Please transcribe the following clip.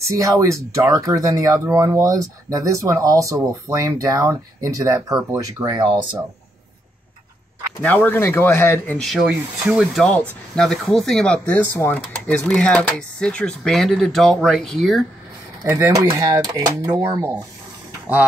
See how he's darker than the other one was? Now this one also will flame down into that purplish gray also. Now we're going to go ahead and show you two adults. Now the cool thing about this one is we have a citrus banded adult right here, and then we have a normal.